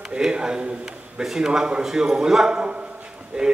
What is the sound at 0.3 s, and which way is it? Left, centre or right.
A man's voice, right.